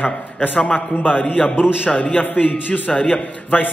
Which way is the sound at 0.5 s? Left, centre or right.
Left.